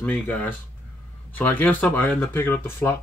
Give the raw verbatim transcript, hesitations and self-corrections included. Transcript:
Me, guys. So at GameStop, I ended up picking up the Flock.